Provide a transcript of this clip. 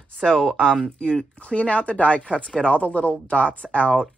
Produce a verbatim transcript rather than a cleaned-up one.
So um, you clean out the die cuts, get all the little dots out.